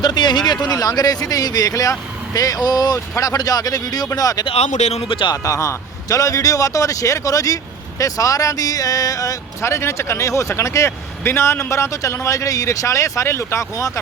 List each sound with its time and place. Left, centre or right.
0.0 s a man's voice: left
5.0 s speech: left
5.3 s a man's voice: left